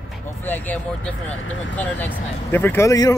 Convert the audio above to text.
Hopefully I get more different color next time. Different color? You don't